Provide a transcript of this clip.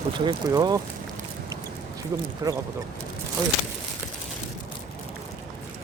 도착했고요. 지금 들어가 보도록 하겠습니다.